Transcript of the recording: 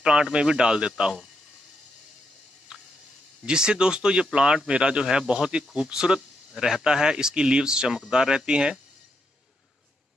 Plant में भी डाल देता हूँ, जिससे दोस्तों ये प्लांट मेरा जो है बहुत ही खूबसूरत रहता है, इसकी लीव्स चमकदार रहती हैं।